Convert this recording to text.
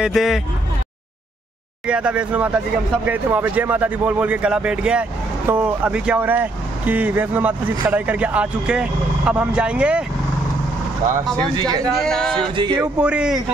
गए थे, गया था वैष्णो माता जी के, हम सब गए थे वहाँ पे। जय माता दी बोल बोल के गला बैठ गया है। तो अभी क्या हो रहा है कि वैष्णो माता जी चढ़ाई करके आ चुके हैं। अब हम जाएंगे शिवपुरी।